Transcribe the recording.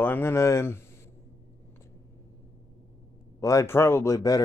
I'd probably better